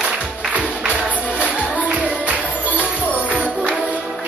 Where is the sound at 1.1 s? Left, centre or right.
Right.